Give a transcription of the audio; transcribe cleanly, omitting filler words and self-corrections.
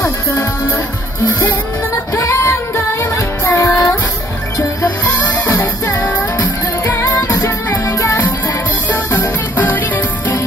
이젠 눈앞에 한 거야 말짱. 조금 뻔뻔했던 눈 감아줄래요? 작은 소동을 부리는.